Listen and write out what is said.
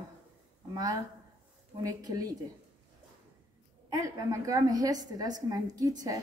Hvor meget hun ikke kan lide det. Alt hvad man gør med heste, der skal man give tage.